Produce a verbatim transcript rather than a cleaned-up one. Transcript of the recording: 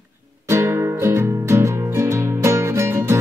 (no speech)